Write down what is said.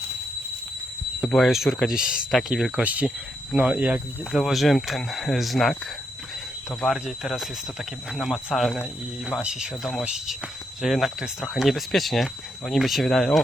To była jaszczurka gdzieś z takiej wielkości. No i jak zauważyłem ten znak, to bardziej teraz jest to takie namacalne i ma się świadomość, że jednak to jest trochę niebezpiecznie, bo niby się wydaje, o,